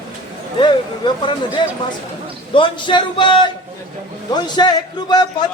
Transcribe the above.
दे व्यापाऱ्यांना दे. 200 रुपये, 201 रुपये, 5.